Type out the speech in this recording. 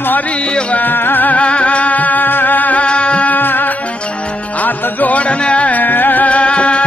मारी हाथ जोड़ने।